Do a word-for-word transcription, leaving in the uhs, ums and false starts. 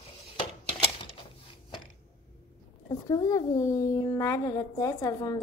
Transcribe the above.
Est-ce que vous avez eu mal à la tête avant